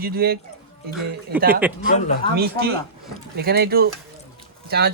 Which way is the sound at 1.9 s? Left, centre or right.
Centre.